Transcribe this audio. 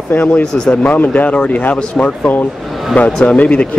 Families is that mom and dad already have a smartphone, but maybe the